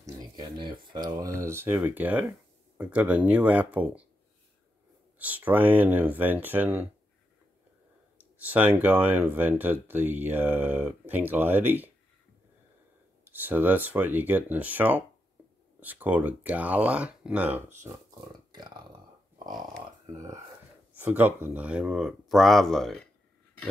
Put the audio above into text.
There you go now, fellas. Here we go. I've got a new apple. Australian invention. Same guy invented the Pink Lady. So that's what you get in the shop. It's called a Gala. No, it's not called a Gala. Oh, no. Forgot the name of it. Bravo.